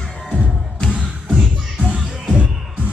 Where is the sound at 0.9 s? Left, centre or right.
Centre.